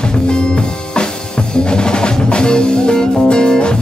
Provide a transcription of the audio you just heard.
(no speech)